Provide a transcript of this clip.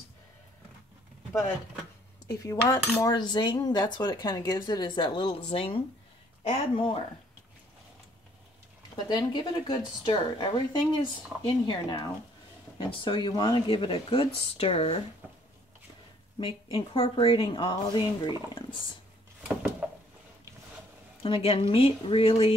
But if you want more zing, that's what it kind of gives it, is that little zing. Add more. But then give it a good stir. Everything is in here now. And so you want to give it a good stir, incorporating all the ingredients. And again, meat really